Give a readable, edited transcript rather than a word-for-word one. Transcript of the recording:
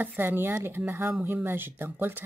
الثانية لأنها مهمة جدا. قلت.